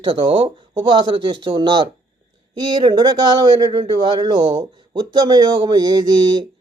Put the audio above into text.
నిష్ఠతో ఉపాసన చేస్తూ ఉన్నారు. ఈ రెండు రకాలమైనటువంటి వారిలో ఉత్తమ యోగము ఏది?